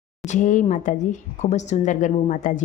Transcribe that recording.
જય માતાજી. ખૂબ જ સુંદર ગરબો માતાજી.